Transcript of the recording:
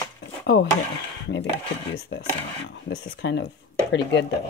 Oh, here, maybe I could use this. I don't know. This is kind of pretty good though.